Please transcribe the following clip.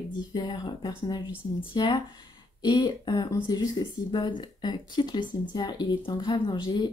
Divers personnages du cimetière. Et on sait juste que si Bod quitte le cimetière, il est en grave danger.